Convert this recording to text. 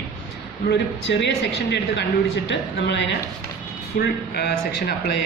നമ്മളൊരു ചെറിയ സെക്ഷന്റെ അടുത്ത് കണ്ടുപിടിച്ചിട്ട് നമ്മളതിനെ full section apply.